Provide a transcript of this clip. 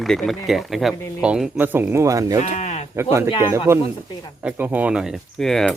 เด็กมาแกะนะครับ ของมาส่งเมื่อวานเดี๋ยวก่อนจะแกะเดี๋ยวพ่น สเปรย์ก่อน แอลกอฮอล์หน่อย เพื่อ